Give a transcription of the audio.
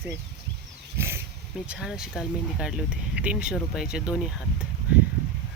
मी छान अशी काल मेहंदी काढली होती, 300 रुपयाचे दोन्ही हात.